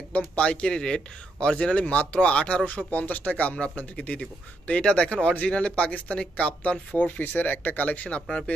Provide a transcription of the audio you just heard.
একদম পাইকারি rate, originally মাত্র 1850 টাকা আমরা আপনাদেরকে দিয়ে দিব। তো এটা দেখেন অরিজিনালি পাকিস্তানি কাপ্তান 4 পিসের একটা কালেকশন আপনারা পেয়ে।